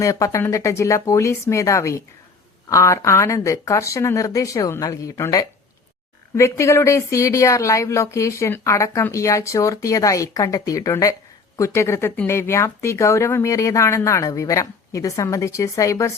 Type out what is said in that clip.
പത്തനംതിട്ട ജില്ലാ പോലീസ് മേധാവി ആർ ആനന്ദ് കർശന നിർദ്ദേശവും നൽകിയിട്ടുണ്ട്. വ്യക്തികളുടെ CDR, live location അടക്കം ഇയാൾ ചോർത്തിയതായി കണ്ടെത്തിയിട്ടുണ്ട്. കുറ്റകൃത്യത്തിന്റെ വ്യാപ്തി ഗൌരവമേറിയതാണെന്നാണ് വിവരം. ഇതു സംബന്ധിച്ച് സൈബർ